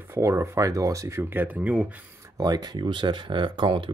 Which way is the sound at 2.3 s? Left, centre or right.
Right.